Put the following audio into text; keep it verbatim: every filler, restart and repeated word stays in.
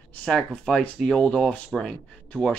Sacrifice the old offspring to our